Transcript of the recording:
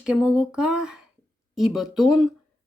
Молока і батон.